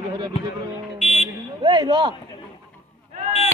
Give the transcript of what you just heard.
ଏଇ ର।